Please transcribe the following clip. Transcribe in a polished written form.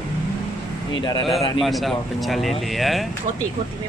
Ni darah-darah ni kena buang Masak pecel lele eh. Kotik-kotik.